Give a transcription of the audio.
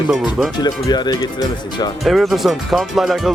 Da burada. İki lafı bir araya getiremesin Çağan. Emre Tosun, kampla alakalı.